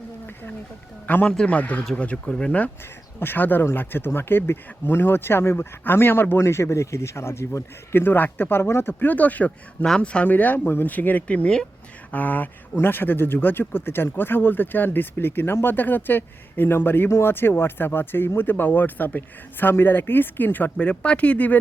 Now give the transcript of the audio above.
মাধ্যমে করতে হবে। আমাদের মাধ্যমে যোগাযোগ করবেন না। অসাধারণ লাগছে তোমাকে, মনে হচ্ছে আমি আমি আমার বোন হিসেবে রেখে দিই সারা জীবন, কিন্তু রাখতে পারবো না। তো প্রিয় দর্শক, নাম সামিরা, ময়মনসিংহের একটি মেয়ে। ওনার সাথে যে যোগাযোগ করতে চান, কথা বলতে চান, ডিসপ্লে একটি নাম্বার দেখা যাচ্ছে, এই নাম্বার ইমো আছে, হোয়াটসঅ্যাপ আছে। ইমোতে বা হোয়াটসঅ্যাপে সামিরার একটি স্ক্রিনশট মেরে পাঠিয়ে দিবেন।